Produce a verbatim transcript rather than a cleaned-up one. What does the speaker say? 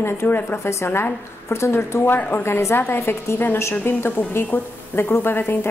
E tyre profesional për të ndërtuar organizata efektive në shërbim të publikut dhe grupeve të interesit.